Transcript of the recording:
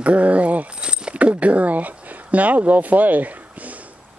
Girl. Good girl. Now go play.